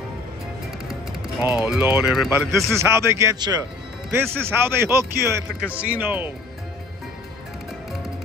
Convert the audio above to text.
Oh, Lord, everybody. This is how they get you. This is how they hook you at the casino.